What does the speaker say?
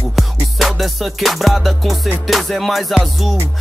O céu dessa quebrada com certeza é mais azul.